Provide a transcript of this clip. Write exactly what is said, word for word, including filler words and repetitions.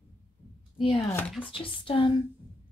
Yeah, let's just, um,